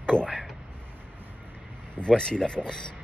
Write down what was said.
Koach. Voici la force.